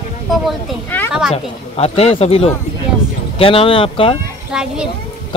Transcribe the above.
वो बोलते हैं, सब आते हैं। आते हैं सभी लोग। क्या नाम है आपका? राजवीर।